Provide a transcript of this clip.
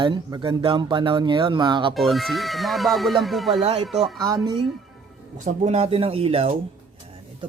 Magandang panahon ngayon, mga kaponsi. Sa mga bago lang po pala, ito ang aming, buksan po natin ang ilaw. Yan, ito.